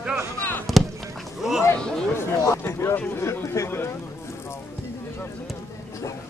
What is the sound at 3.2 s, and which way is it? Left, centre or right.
Chatter, left.